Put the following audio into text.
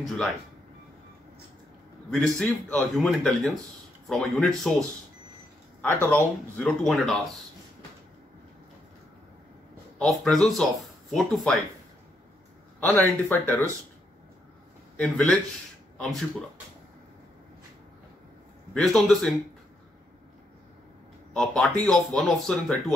July, we received a human intelligence from a unit source at around 0200 hours of presence of 4 to 5 unidentified terrorists in village Amshipora. Based on this a party of one officer and 32